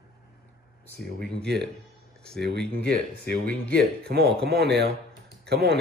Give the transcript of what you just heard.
See what we can get. See what we can get. See what we can get. Come on, come on now. Come on.